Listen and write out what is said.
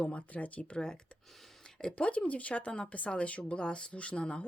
Третій проект. Потім дівчата написали, що була слушна нагода.